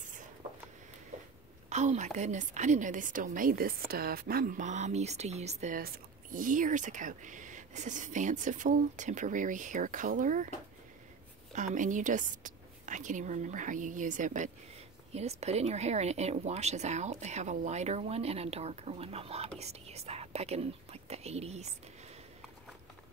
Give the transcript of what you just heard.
Oh my goodness, I didn't know they still made this stuff. My mom used to use this years ago. This is Fanciful Temporary Hair Color. And you just, I can't even remember how you use it, but you just put it in your hair and it washes out. They have a lighter one and a darker one. My mom used to use that back in like the 80s.